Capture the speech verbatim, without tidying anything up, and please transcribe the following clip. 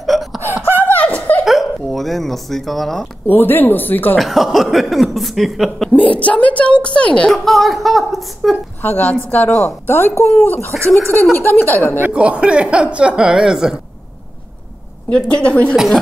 歯が熱い。おでんのスイカかな。おでんのスイカだ。おでんのスイカ。めちゃめちゃ青臭いね。歯が熱い。歯が熱かろう。大根を蜂蜜で煮たみたいだね。これやっちゃダメですよ。絶対ダメだね。